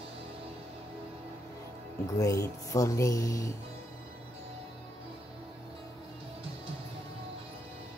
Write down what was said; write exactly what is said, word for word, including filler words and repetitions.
Gratefully.